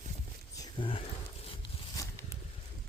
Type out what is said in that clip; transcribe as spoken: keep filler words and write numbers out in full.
지금.